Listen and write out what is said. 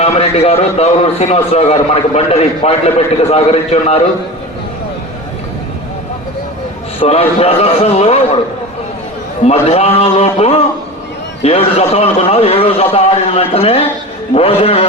రామిరెడ్డి గారు, దౌలూరు శ్రీనివాసరావు గారు మనకి బండరి పాయింట్ల పెట్టుకు సహకరించి ఉన్నారు. ప్రదర్శనలో మధ్యాహ్నం లోపు 7 జతలు అనుకున్నాం. 7వ జత ఆడిన వెంటనే భోజన.